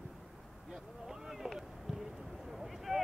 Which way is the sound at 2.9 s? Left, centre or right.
Centre.